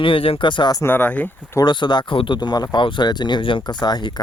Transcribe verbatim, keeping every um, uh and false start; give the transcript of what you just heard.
नियोजन कसं असणार आहे थोडंसं दाखवतो तुम्हाला, पावसाळ्याचं नियोजन कसं आहे का.